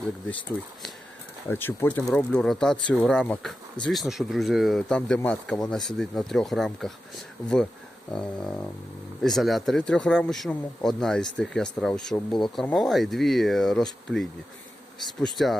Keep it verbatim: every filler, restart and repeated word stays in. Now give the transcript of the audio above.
Як десь тут. Чи потім роблю ротацію рамок. Звісно, що, друзі, там, де матка, вона сидить на трьох рамках в е, ізоляторі трьохрамочному. Одна із тих я старався, щоб була кормова, і дві розплідні. Спустя.